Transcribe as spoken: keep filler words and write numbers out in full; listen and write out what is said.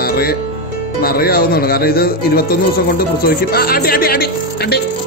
നിറയെ നിറയെ ആവുന്നതാണ്. കാരണം ഇത് ഇരുപത്തൊന്ന് ദിവസം കൊണ്ട് പ്രസവിക്കും. അടി അടി അടി അടി.